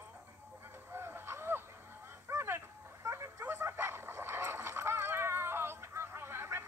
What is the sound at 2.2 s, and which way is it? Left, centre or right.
Dog, right.